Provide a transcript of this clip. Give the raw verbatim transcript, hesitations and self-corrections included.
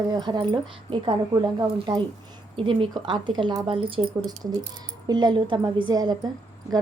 వ్యవహారాల్లో మీకు అనుకూలంగా ఉంటాయి. ఇది మీకు ఆర్థిక లాభాలు చేకూరుస్తుంది. పిల్లలు తమ విజయాలపై.